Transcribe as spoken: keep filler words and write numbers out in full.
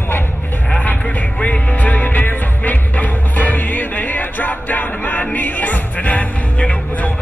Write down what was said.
I couldn't wait until you danced with me. I'm gonna throw you in the air, drop down to my knees. Tonight, you know it's gonna.